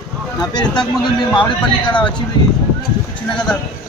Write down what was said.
నా పేరు ఇంతకుముందు మీ మామిడిపల్లి కాడ వచ్చి చూపించిన కదా.